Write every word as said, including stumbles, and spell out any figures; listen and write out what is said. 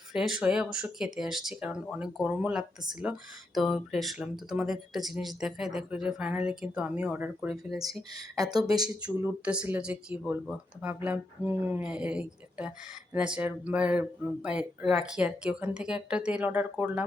Fresh হয়ে অবশ্য খেতে আসছি, কারণ অনেক গরমও লাগতেছিল, তো ফ্রেশ হলাম। তো তোমাদের একটা জিনিস দেখাই, দেখো যে ফাইনালি কিন্তু আমি অর্ডার করে ফেলেছি। এত বেশি চুল উঠতেছিল যে কি বলবো, তো ভাবলাম এই একটা নেচার রাখি আর কি, ওখান থেকে একটা তেল অর্ডার করলাম।